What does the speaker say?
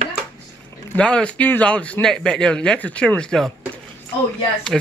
Now excuse all the snack back there. That's the children's stuff. Oh, yes.